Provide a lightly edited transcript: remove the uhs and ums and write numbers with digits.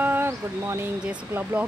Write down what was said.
Good morning, Jay Shukla blog.